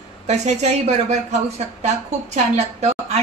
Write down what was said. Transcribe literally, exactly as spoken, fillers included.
कशाच्याही बरोबर खाऊ शकता, खूप छान लागतं. आणि